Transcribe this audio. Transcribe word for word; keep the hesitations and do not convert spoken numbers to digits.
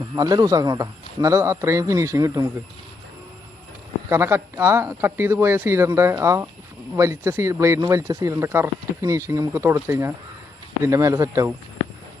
നല്ല ലൂസാക്കണം കേട്ടോ, എന്നാലും അത്രയും ഫിനിഷിങ് കിട്ടും നമുക്ക്. കാരണം കട്ട് ആ കട്ട് ചെയ്ത് പോയ സീലറിന്റെ ആ വലിച്ച സീ ബ്ലേഡിന് വലിച്ച സീലറിന്റെ കറക്റ്റ് ഫിനിഷിങ് നമുക്ക് തുടച്ച് കഴിഞ്ഞാൽ ഇതിന്റെ മേലെ സെറ്റാവും.